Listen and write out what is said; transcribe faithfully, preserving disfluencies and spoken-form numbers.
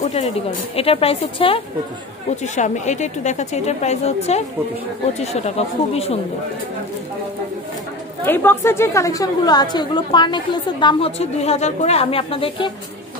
ওটা রেডি করেন। এটার প্রাইস হচ্ছে পঁচিশশো। আমি এটা একটু দেখাচ্ছি, এটার প্রাইস হচ্ছে পঁচিশশো টাকা, খুবই সুন্দর। এই বক্সের যে কালেকশনগুলো আছে এগুলো পার নেকলেসের দাম হচ্ছে দুই হাজার করে। আমি আপনাদেরকে